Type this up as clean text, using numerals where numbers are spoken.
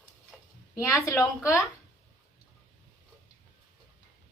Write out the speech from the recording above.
পেঁয়াজ, লঙ্কা।